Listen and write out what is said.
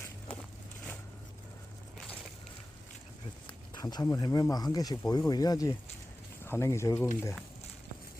한참을 헤매면 한 개씩 보이고 이래야지 산행이 즐거운데.